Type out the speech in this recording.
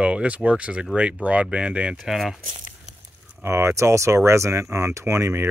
So this works as a great broadband antenna. It's also resonant on 20 meter.